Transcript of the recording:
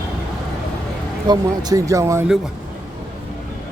တော့မှအချိန်ကြာသွားလို့ပါ။